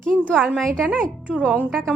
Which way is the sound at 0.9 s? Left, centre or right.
Right.